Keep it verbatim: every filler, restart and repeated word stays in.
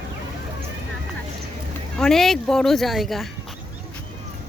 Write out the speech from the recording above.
অনেক বড় জায়গা।